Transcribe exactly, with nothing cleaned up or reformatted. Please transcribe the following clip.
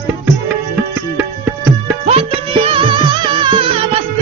हो दुनिया।